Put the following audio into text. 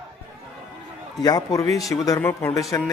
यापूर्वी शिवधर्म फाउंडेशनने.